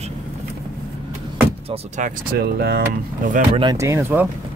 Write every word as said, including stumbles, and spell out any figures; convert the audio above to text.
It's also taxed till um, November nineteenth as well.